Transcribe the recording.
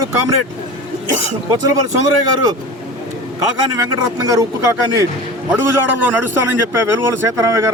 Comrade Puchalapalli Sundarayya గారు, కాకాని వెంకటరత్నం గారు ఉక్కు కాకాని అడుగుజాడల్లో నడుస్తానని చెప్పే వెలువోలు సీతారామయ్య గారు.